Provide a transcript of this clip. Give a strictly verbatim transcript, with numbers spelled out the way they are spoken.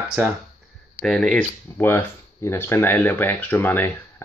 Then it is worth, you know, spend that a little bit extra money.